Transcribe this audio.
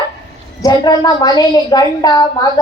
ಜನರನ್ನ ಮನೇಲಿ ಗಂಡ ಮಗ.